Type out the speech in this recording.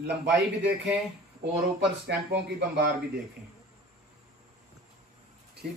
लंबाई भी देखें और ऊपर स्टैंपों की बम्बार भी देखें। ठीक।